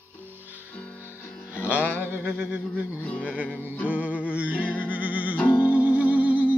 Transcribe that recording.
I remember you.